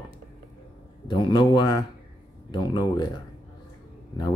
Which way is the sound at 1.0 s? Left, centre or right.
Centre.